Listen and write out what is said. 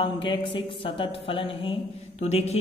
X एक सतत फलन है। तो देखिए।